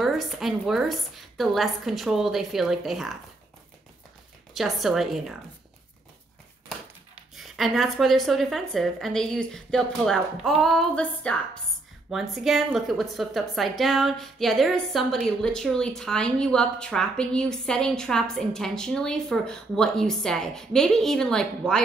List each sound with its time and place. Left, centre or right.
0.0 s speech: centre
4.6 s speech: centre
7.3 s speech: centre